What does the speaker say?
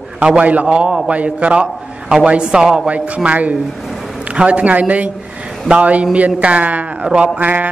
អ្វីល្អ អ្វីអាក្រក់ អ្វីស អ្វីខ្មៅ។ ហើយថ្ងៃនេះដោយមានការរាប់អាន។